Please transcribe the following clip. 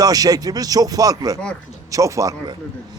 Şeklimiz çok farklı. Farklı. Çok farklı. Farklıdır.